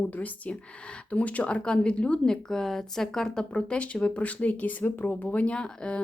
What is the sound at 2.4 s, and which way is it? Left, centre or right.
Speech, centre.